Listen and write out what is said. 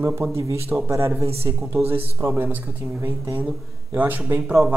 Meu ponto de vista, o Operário vencer com todos esses problemas que o time vem tendo, eu acho bem provável.